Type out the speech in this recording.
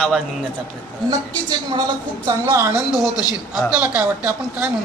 आवाज निघण्याचा प्रयत्न. नक्कीच एक मनाला खूप चांगला आनंद होत असेल. आपल्याला काय वाटते, आपण काय म्हणतो?